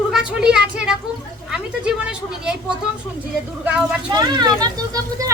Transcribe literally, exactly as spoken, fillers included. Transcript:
দুর্গা ছলি আছে এরকম আমি তো জীবনে শুনিনি, এই প্রথম শুনছি যে দুর্গা আবার ছলি। আমার দুর্গাপূজার।